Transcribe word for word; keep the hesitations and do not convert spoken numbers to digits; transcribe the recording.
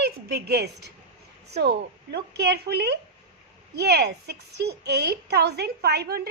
Is biggest? So look carefully. Yes, sixty-eight thousand five hundred.